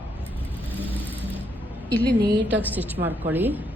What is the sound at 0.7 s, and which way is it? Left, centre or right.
Vehicle, centre.